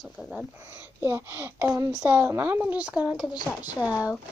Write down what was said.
Something then. Yeah, so my mum just gone out to the shop, so.